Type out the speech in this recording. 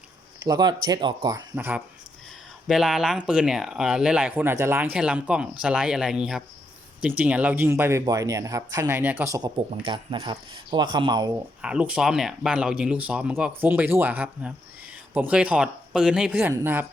เราก็เช็ดออกก่อนนะครับ เวลาล้างปืนเนี่ยหลายๆคนอาจจะล้างแค่ลำกล้องสไลด์อะไรอย่างนี้ครับ จริงๆอ่ะเรายิงไปบ่อยๆเนี่ยนะครับข้างในเนี่ยก็สกปรกเหมือนกันนะครับ เพราะว่าเขม่าลูกซ้อมเนี่ยบ้านเรายิงลูกซ้อมมันก็ฟุ้งไปทั่วครับนะครับ ผมเคยถอดปืนให้เพื่อนนะครับ